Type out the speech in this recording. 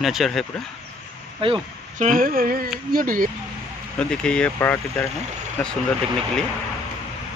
Nature है पूरा। तो देखिए ये पार्क इधर है, इतना सुंदर देखने के लिए।